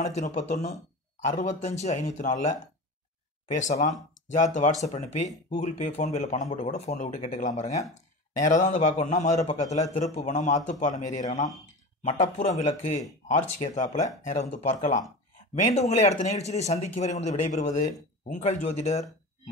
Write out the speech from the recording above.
431 65 504 பேசலாம். ஜாத்தை வாட்ஸ்அப் அனுப்பி Google Pay ஃபோன்பேயில் பணம் போட்டு கூட ஃபோனில் விட்டு கேட்டுக்கலாம் பாருங்கள். நேராக தான் வந்து பார்க்கணுன்னா மதுரை பக்கத்தில் திருப்புவனம் ஆத்துப்பாலம் ஏறி இறங்கினா மடப்புரம் விலக்கு ஆர்ச் கேத்தாப்பில் நேராக வந்து பார்க்கலாம். மீண்டும் உங்களை அடுத்த நிகழ்ச்சியை சந்திக்க வரை கொண்டு விடைபெறுவது உங்கள் ஜோதிடர்.